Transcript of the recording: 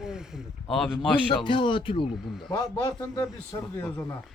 Abi Bunda maşallah. tevatül olur bunda. Bartın'da biz sarı diyoruz ona.